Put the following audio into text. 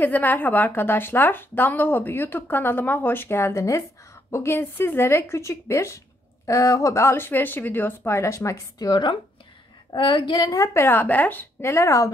Herkese merhaba arkadaşlar. Damla Hobi YouTube kanalıma hoş geldiniz. Bugün sizlere küçük bir hobi alışverişi videosu paylaşmak istiyorum. Gelin hep beraber neler almış.